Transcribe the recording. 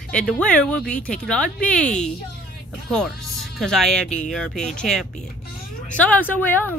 And the winner will be taking on me. Of course, because I am the European champion. Somehow, some way,